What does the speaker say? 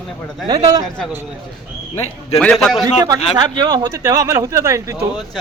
नाही दादा. चर्चा करतो त्यांच्याशी. नाही. म्हणजे विखे पाटील साहेब जेव्हा होते तेव्हा आम्हाला होते दादा एंट्री.